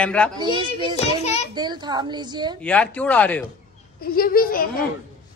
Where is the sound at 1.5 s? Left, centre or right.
Centre.